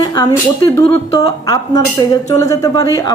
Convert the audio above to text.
আমি অতি দূরত্ব আপনার পেজে চলে যেতে পারি।